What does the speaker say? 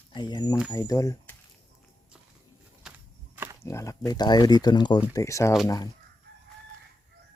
Ayan mga idol. Lalakbay tayo dito ng konti sa unahan.